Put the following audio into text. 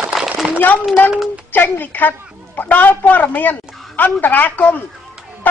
ខ្ញុំនឹងចេញលិខិតផ្ដល់ព័ត៌មានអន្តរាគមន៍។